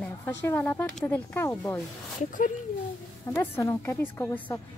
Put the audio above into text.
Faceva la parte del cowboy. Che carino! Adesso non capisco questo.